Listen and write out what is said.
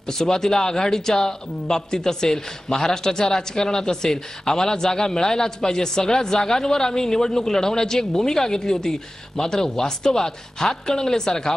सुरुवातीला आघाडीच्या बाबतीत असेल, महाराष्ट्राच्या राजकारणात असेल, आम्हाला जागा मिळायलाच पाहिजे, सगळ्या जागांवर आम्ही निवडणूक लढवण्याची एक भूमिका घेतली होती. मात्र वास्तवात हातकणंगलेसारखा